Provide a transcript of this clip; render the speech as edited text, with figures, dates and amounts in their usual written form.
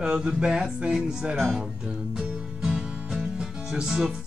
Of the bad things that I've done. Just a